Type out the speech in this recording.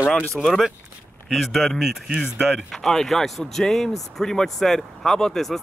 Around just a little bit. He's dead meat. He's dead. All right, guys, so James pretty much said, how about this? Let's